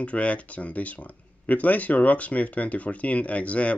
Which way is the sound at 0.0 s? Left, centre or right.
Left.